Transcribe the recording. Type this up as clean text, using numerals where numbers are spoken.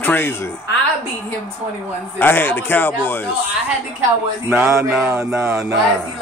Crazy. I beat him 21-0. I had the Cowboys. No, I had the Cowboys. Nah.